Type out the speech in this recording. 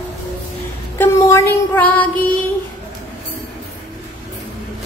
Good morning, Groggy.